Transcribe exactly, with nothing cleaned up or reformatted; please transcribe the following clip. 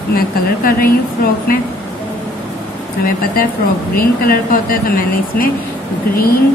मैं कलर कर रही हूँ फ्रॉक में। हमें पता है frock green colour का होता है, तो मैंने इसमें ग्रीन।